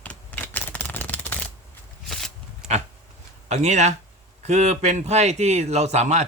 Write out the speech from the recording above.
อ่ะ เอางี้นะ คือเป็นไพ่ที่เราสามารถ